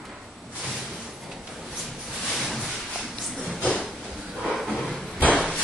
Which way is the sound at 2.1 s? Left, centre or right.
Centre.